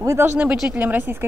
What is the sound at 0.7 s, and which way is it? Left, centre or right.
Speech, right.